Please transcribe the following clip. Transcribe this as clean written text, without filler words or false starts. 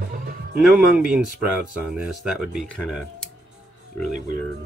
No mung bean sprouts on this. That would be kind of really weird.